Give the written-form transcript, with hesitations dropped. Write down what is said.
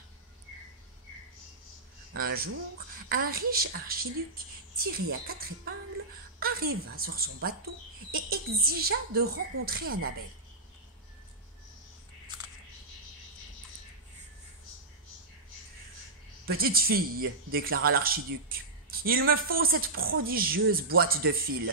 Un jour, un riche archiduc, tiré à quatre épingles, arriva sur son bateau et exigea de rencontrer Annabelle. Petite fille, déclara l'archiduc, il me faut cette prodigieuse boîte de fil.